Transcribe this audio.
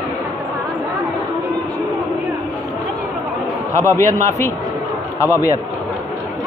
حبة أبيض ما في؟ حبة أبيض.